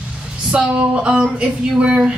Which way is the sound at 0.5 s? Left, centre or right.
Centre.